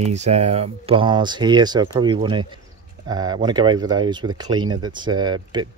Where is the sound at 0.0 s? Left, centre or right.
Right.